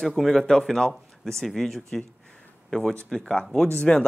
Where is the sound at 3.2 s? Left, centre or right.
Centre.